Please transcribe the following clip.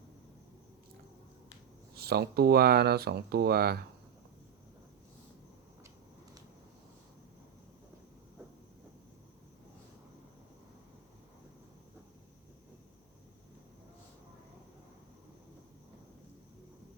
สองตัวนะสองตัว